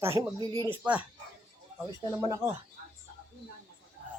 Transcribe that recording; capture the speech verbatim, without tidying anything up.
Tayo maglilinis pa. Pawis na naman ako.